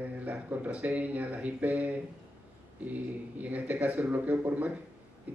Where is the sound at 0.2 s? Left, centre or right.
Right.